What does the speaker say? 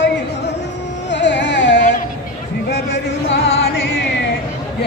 சிவபெருமானே.